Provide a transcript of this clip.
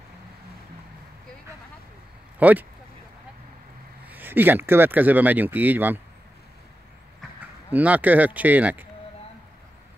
Hogy? Igen, következőbe megyünk, így van. Na, köhögcsének.